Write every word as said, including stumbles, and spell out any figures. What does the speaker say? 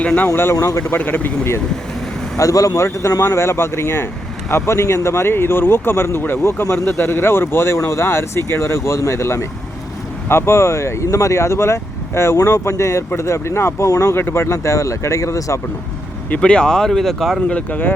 இல்லைன்னா உங்களால் உணவு கட்டுப்பாடு கடைபிடிக்க முடியாது. அதுபோல் முரட்டுத்தனமான வேலை பார்க்குறீங்க, அப்போ நீங்கள் இந்த மாதிரி இது ஒரு ஊக்க மருந்து கூட, ஊக்க மருந்து தருகிற ஒரு போதை உணவு தான் அரிசி, கேழ்வரகு, கோதுமை இதெல்லாமே. அப்போ இந்த மாதிரி அதுபோல் உணவு பஞ்சம் ஏற்படுது அப்படின்னா அப்போ உணவு கட்டுப்பாடுலாம் தேவையில்லை, கிடைக்கிறத சாப்பிடணும். இப்படி ஆறு வித காரணங்களுக்காக.